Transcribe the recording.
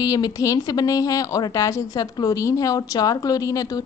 ये मीथेन से बने हैं और अटैच इसके साथ क्लोरीन है और 4 क्लोरीन है, तो।